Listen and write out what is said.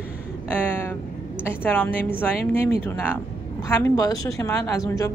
احترام نمی‌ذاریم نمی‌دونم. همین باعث شد که من از اونجا.